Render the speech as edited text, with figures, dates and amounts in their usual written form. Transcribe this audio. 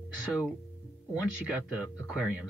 So once you got the aquariums